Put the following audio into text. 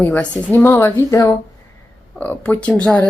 Знімала відео, потім жарила.